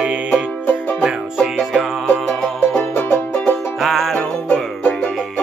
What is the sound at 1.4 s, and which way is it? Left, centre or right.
Music, centre.